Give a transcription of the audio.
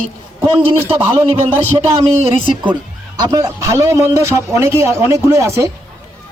কোন জিনিসটা ভালো নিবেন সেটা আমি রিসিভ করি। আপনার ভালো মন্দ সব অনেকগুলোই আছে।